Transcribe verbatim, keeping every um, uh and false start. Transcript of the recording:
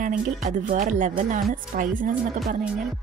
ആണെങ്കിൽ അത് വേറെ ലെവലാണ്. സ്പൈസിനെസ് എന്നൊക്കെ പറഞ്ഞു കഴിഞ്ഞാൽ.